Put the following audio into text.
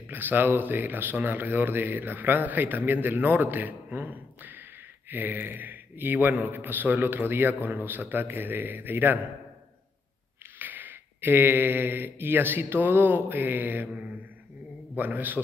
Desplazados de la zona alrededor de la franja y también del norte. Y bueno, lo que pasó el otro día con los ataques de Irán. Y así todo, bueno, eso.